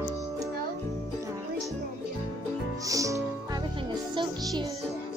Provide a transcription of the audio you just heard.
Everything is so cute.